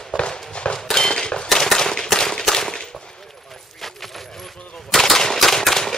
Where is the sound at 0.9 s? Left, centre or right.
Centre.